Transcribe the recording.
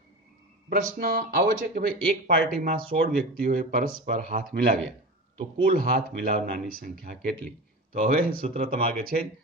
પ્રશ્ન આવો છે કે ભાઈ, એક પાર્ટીમાં 16 વ્યક્તિઓએ પરસ્પર હાથ મિલાવ્યા તો કુલ હાથ મિલાવનારની સંખ્યા કેટલી? તો હવે સૂત્ર તમારે છે.